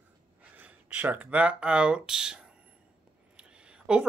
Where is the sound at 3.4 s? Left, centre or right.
Centre.